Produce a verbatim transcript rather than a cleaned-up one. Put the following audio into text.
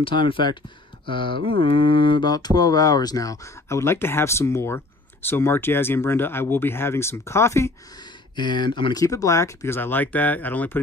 Time. In fact, uh, about twelve hours now. I would like to have some more. So Mark, Jazzy, and Brenda, I will be having some coffee, and I'm gonna keep it black because I like that. I don't like putting